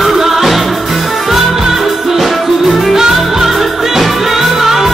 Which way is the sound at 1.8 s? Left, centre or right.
Centre.